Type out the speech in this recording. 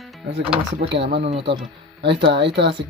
No sé cómo hacer para que la mano no tapa. Ahí está, así.